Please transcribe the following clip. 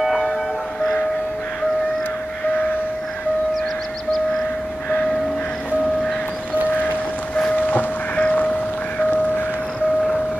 (no speech)